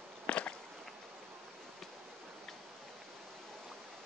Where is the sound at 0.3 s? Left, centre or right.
Left.